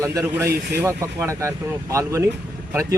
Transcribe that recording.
అందరూ కూడా ఈ సేవా పక్వాడ కార్యక్రమంలో పాల్గొని ప్రతి